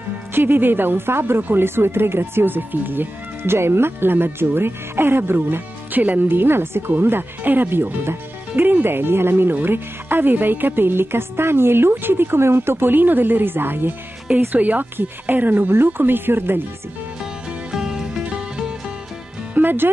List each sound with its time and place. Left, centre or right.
0.3 s speech: right
8.5 s speech: right
14.5 s speech: right
17.6 s music: centre
19.5 s speech: right